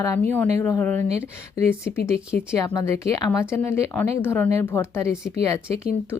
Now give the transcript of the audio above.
আর আমিও অনেক ধরনের রেসিপি দেখিয়েছি আপনাদেরকে। আমার চ্যানেলে অনেক ধরনের ভর্তা রেসিপি আছে, কিন্তু